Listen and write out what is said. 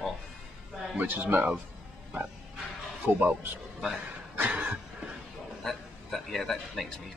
Off. Which is a matter of about 4 bolts. That makes me